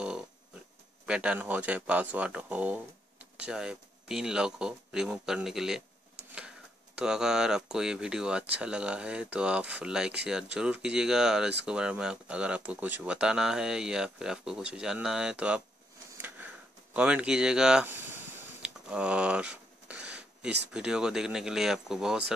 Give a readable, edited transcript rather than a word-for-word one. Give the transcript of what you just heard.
Pattern हो, चाहे password हो, चाहे पिन लॉक हो, रिमूव करने के लिए। तो अगर आपको ये वीडियो अच्छा लगा है तो आप लाइक शेयर ज़रूर कीजिएगा। और इसके बारे में अगर आपको कुछ बताना है या फिर आपको कुछ जानना है तो आप कमेंट कीजिएगा। और इस वीडियो को देखने के लिए आपको बहुत सारा।